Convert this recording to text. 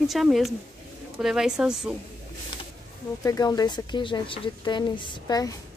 É mesmo. Vou levar esse azul. Vou pegar um desse aqui, gente, de tênis pé.